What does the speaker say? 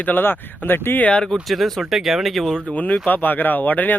தான் அந்த டீ யார் குடிச்சதுன்னு சொல்லிட்டு கவனிக்க உன்னிப்பா பாக்குறா. உடனே.